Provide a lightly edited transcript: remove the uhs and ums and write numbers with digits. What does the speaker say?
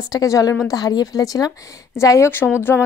জলের মধ্যে হারিয়ে ফেলেছিলাম। যাই হোক, সমুদ্র।